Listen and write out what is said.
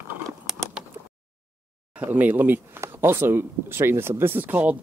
Let me also straighten this up. This is called